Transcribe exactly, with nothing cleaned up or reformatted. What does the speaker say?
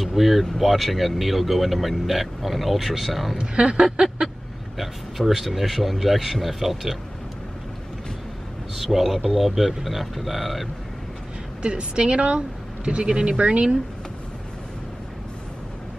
Weird watching a needle go into my neck on an ultrasound. That first initial injection, I felt it swell up a little bit, but then after that, I... Did it sting at all? Did you get any burning?